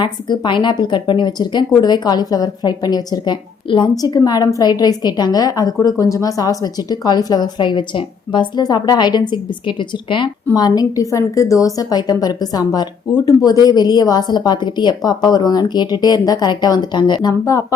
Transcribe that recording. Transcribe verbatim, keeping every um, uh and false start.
ஸ்நாக்ஸுக்கு pineapple cut பண்ணி வச்சிருக்கேன். கூடவே காலிஃப்ளவர் ஃப்ரை பண்ணி வச்சிருக்கேன். லஞ்சுக்கு madam fried rice கேட்டாங்க. அது கூட கொஞ்சமாக சாஸ் வச்சுட்டு காலிஃப்ளவர் ஃப்ரை வச்சேன். பஸ்ஸில் சாப்பிட height and seek biscuit வச்சிருக்கேன். மார்னிங் டிஃபனுக்கு தோசை, பைத்தம் பருப்பு சாம்பார். ஊட்டும் போதே வெளியே வாசலை பார்த்துக்கிட்டு எப்போ அப்பா வருவாங்கன்னு கேட்டுட்டே இருந்தா கரெக்டாக வந்துட்டாங்க. நம்ம அப்பா.